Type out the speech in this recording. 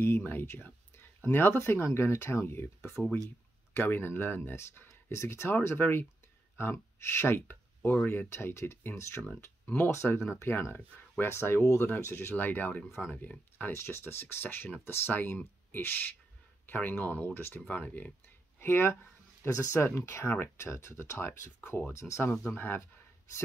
E major. And the other thing I'm going to tell you before we go in and learn this is the guitar is a very shape orientated instrument, more so than a piano, where, say, all the notes are just laid out in front of you and it's just a succession of the same-ish carrying on all just in front of you. Here there's a certain character to the types of chords, and some of them have